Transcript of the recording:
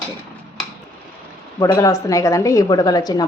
బుడగలు వస్తున్నాయి కదండి. ఈ బుడగలు వచ్చిన.